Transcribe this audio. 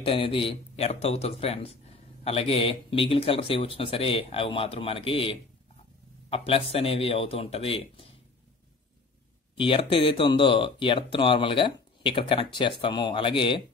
అనేది ఎర్త్ అవుతుంది ఫ్రెండ్స్. అలాగే మిగిలిన కలర్స్ ఏవి వచ్చినా సరే అవి మాత్రం మనకి ఆ ప్లస్ అనేవి అవుతూ ఉంటుంది. ఈ ఎర్త్ ఏదైతే ఉందో ఈ ఎర్త్ నార్మల్గా ఇక్కడ కనెక్ట్ చేస్తాము. అలాగే.